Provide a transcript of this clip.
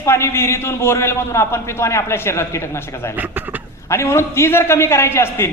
पाणी विहिरीतून, बोरवेलमधून आपण पितो आणि आपल्या शरीरात कीटकनाशकं जायला. आणि म्हणून ती जर कमी करायची असतील.